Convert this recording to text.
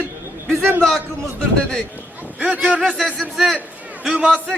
Bizim de hakkımızdır dedik. Bir türlü sesimizi duyması.